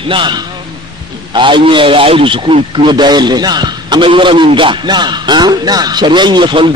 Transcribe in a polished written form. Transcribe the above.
A ɲɛ yɛrɛ, a ye dusukun tulo dayɛlɛ. An bɛ yɔrɔ min kan, sariya ɲɛfɔli.